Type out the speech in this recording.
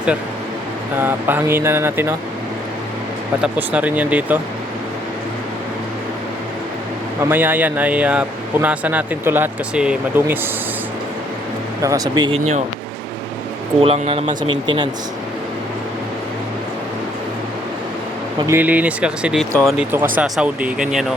Pahanginan na natin, oh. Patapos na rin yan dito. Mamaya yan ay punasan natin to lahat kasi madungis. Baka sabihin nyo, kulang na naman sa maintenance. Maglilinis ka kasi dito, dito ka sa Saudi, ganyan, oh.